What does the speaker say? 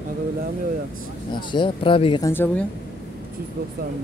Ходовой larmi yo'q, yaxshi. Yaxshi. Пробег i qancha bo'lgan? 390.